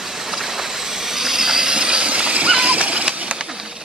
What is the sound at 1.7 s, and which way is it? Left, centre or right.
Train, right.